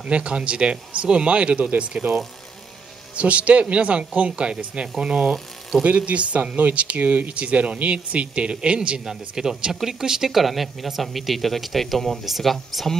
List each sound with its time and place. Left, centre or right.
0.0 s speech: right
2.0 s speech: right
3.2 s speech: right
5.9 s speech: right
9.0 s speech: centre
10.3 s speech: centre